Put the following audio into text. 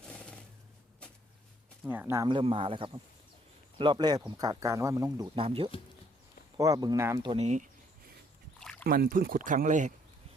เนี่ยน้ำเริ่มมาแล้วครับ รอบแรกผมคาดการณ์ว่ามันต้องดูดน้ำเยอะ เพราะว่าบึงน้ำตัวนี้ มันเพิ่งขุดครั้งแรก